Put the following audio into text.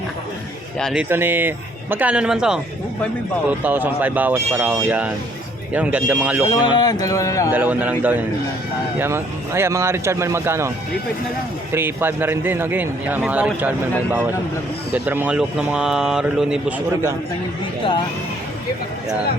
Yan, dito ni magkano naman to? 2.5 may bawas. 2,005 bawas pa raw. Yan. Yan, ang ganda mga look naman. Dalawa na lang, dalawa na lang. Dalawa na lang daw yan. Yan, ayan, mga Richard Mille magkano? 3.5 na lang. 3.5 na rin din again. Yan, mga Richard Mille may bawas. Ang ganda ng mga look ng mga relo ni Boss Urig ah. Tayong dito ah. Yan.